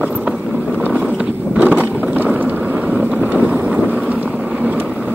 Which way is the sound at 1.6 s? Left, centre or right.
Right.